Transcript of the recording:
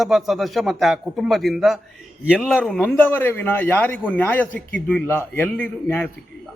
ಸದಸ್ಯ ಮತ್ತು ಆ ಕುಟುಂಬದಿಂದ ಎಲ್ಲರೂ ನೊಂದವರೇ ವಿನ ಯಾರಿಗೂ ನ್ಯಾಯ ಸಿಕ್ಕಿದ್ದು ಇಲ್ಲ, ಎಲ್ಲಿಗೂ ನ್ಯಾಯ ಸಿಕ್ಕಿಲ್ಲ.